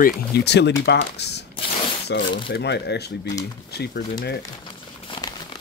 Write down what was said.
Utility box. So they might actually be cheaper than that.